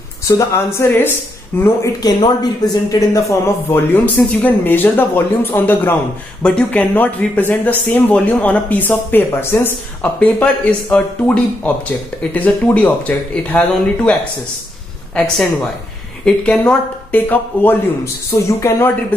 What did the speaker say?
So the answer is no, it cannot be represented in the form of volume, since you can measure the volumes on the ground, but you cannot represent the same volume on a piece of paper, since a paper is a 2D object. It is a 2D object. It has only two axes, X and Y. It cannot take up volumes, so you cannot represent.